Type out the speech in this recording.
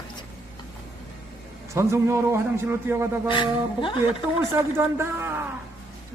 전속력으로 화장실로 뛰어가다가 복부에 똥을 싸기도 한다.